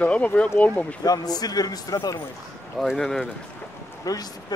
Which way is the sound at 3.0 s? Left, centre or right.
Centre.